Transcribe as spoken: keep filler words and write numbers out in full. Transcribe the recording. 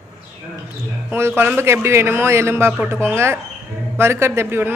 உங்களுக்கு குழம்புக்கு எப்படி வேணுமோ எலும்பாக போட்டுக்கோங்க. வறுக்கிறது எப்படி வேணுமோ.